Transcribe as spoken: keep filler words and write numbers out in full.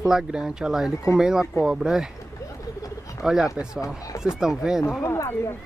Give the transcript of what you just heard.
Flagrante, olha lá, ele comendo uma cobra, é. Olha, pessoal, vocês estão vendo?